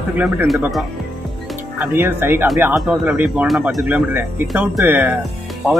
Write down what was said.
10 kilometre இந்த பக்கம் அப்படியே அப்படியே ஆத்தோரத்தில் அப்படியே போனோம்னா 10 kilometre without power.